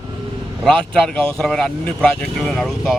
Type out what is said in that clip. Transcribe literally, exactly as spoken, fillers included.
రాష్ట్రానికి అవసరమైన అన్ని ప్రాజెక్టులను అడుగుతా.